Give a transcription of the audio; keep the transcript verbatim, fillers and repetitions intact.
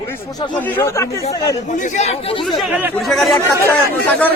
পুলিশের গাড়ি আটকাচ্ছে প্রশাসন।